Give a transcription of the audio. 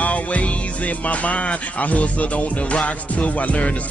Always in my mind, I hustled on the rocks till I learned to.